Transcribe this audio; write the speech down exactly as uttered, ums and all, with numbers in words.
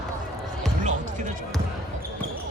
몰라, 어떻게 될지 몰라.